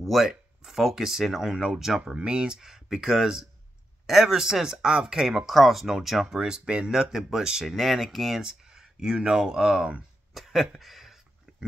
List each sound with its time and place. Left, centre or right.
0.0 s speech: centre
2.0 s speech: right
5.5 s speech: centre
6.4 s speech: centre
7.6 s speech: centre
8.4 s speech: centre
10.3 s a sound: centre